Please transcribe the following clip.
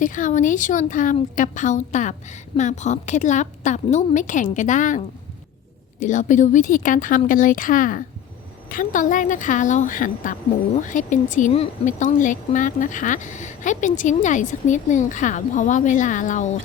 ดีค่ะวันนี้ชวนทำกะเพราตับมาพร้อมเคล็ดลับตับนุ่มไม่แข็งกระด้าง เดี๋ยวเราไปดูวิธีการทำกันเลยค่ะ ขั้นตอนแรกนะคะ เราหั่นตับหมูให้เป็นชิ้นไม่ต้องเล็กมากนะคะ ให้เป็นชิ้นใหญ่สักนิดนึงค่ะ เพราะว่าเวลาเรา